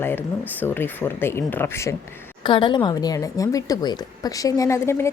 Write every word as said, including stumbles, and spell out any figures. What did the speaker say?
ആയിരുന്നു. Sorry for the interruption. കടലമാവിനെയാണ് ഞാൻ വിട്ടുപോയത്. പക്ഷേ ഞാൻ അതിനെ പിന്നെ.